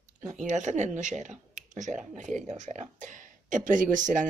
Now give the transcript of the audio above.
No, in realtà nel Nocera, una fiera di Nocera, e presi queste lane.